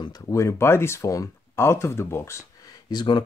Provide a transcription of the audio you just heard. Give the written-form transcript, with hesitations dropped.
When you buy this phone out of the box, it's gonna